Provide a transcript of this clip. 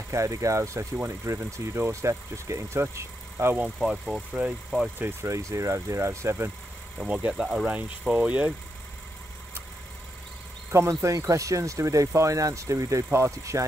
Decade ago, so if you want it driven to your doorstep, just get in touch. 01543 523 007, and we'll get that arranged for you. Common theme questions: do we do finance? Do we do part exchange?